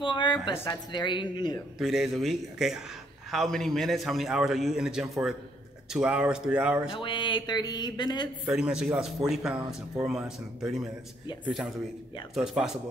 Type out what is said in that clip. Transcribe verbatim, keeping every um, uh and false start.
Nice. But that's very new. Three days a week. Okay. How many minutes, how many hours are you in the gym for? Two hours, three hours? No way, thirty minutes. thirty minutes. So you lost forty pounds in four months and thirty minutes. Yes. Three times a week. Yeah. So it's possible.